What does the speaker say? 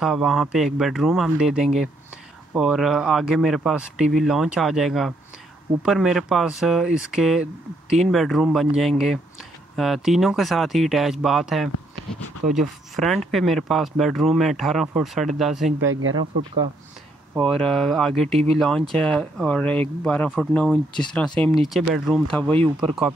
था, वहाँ पे एक बेडरूम हम दे देंगे और आगे मेरे पास टीवी लॉन्च आ जाएगा। ऊपर मेरे पास इसके 3 बेडरूम बन जाएंगे, तीनों के साथ ही अटैच बाथ है। तो जो फ्रंट पे मेरे पास बेडरूम है 18 foot 10.5 inch by 11 foot का और आगे टीवी लॉन्च है और एक 12 फुट 9 इंच, जिस तरह सेम नीचे बेडरूम था वही ऊपर कॉपी।